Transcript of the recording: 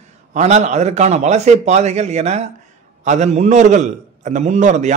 ஆனால் அதற்கான வலசை பாதைகள் என அதன் முன்னோர்கள், அந்த